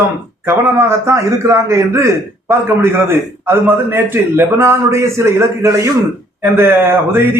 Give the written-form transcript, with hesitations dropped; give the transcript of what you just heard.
கவனமாகத்தான் இருக்கிறாங்க என்று பார்க்க முடிகிறது. அது மாதிரி நேற்று லெபனானுடைய சில இலக்குகளையும் இந்த ஹுதைதி